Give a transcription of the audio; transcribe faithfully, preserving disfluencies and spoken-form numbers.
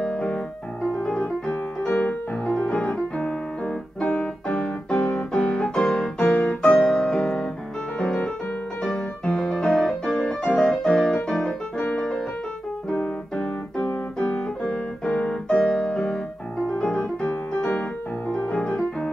(no speech)